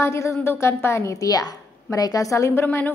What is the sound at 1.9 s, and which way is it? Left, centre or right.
Speech, left.